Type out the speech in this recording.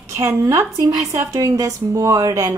Cannot see myself doing this more than